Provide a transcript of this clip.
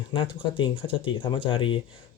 na duggatiṃ gacchati dhammacārī.